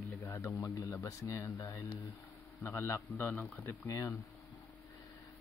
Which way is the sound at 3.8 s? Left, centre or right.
Left.